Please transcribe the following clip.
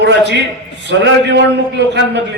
महापौराची सरळ निवडणूक लोकांमधली.